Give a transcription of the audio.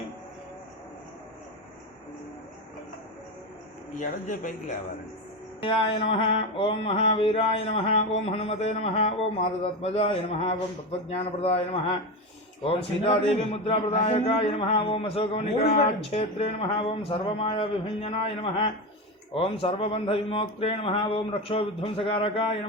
ఎడంచే పైకి లేవాలండి. నమః. ఓం మహావీరాయ నమః. ఓం హనుమతే నమః. ఓం మారుతాత్మజాయ నమః. ఓం తత్వజ్ఞానప్రదాయ నమః. ఓం సీతాదేవి ముద్రాప్రదాయకాయ నమః. ఓం అశోకవనికాక్షేత్రే నమః. ఓం సర్వమాయా విభంజనాయ నమః. ఓం సర్వబంధ విమోక్త్రే నమః. ఓం రక్షో విధ్వంసకారకాయ.